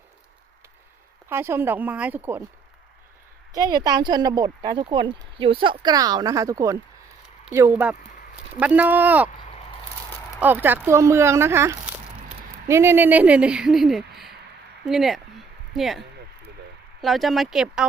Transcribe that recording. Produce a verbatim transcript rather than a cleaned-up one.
พาชมดอกไม้ทุกคน เจ๊อยู่ตามชนบทนะทุกคน อยู่เสาะกล่าวนะคะ ทุกคน อยู่แบบบ้านนอก ออกจากตัวเมืองนะคะ นี่นี่นี่นี่นี่นี่นี่นี่เนี่ย เนี่ย เราจะมาเก็บเอา